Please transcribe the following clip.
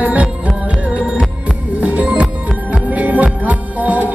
ไม่ขอลืมพี่ ยังมีมนต์คำบอก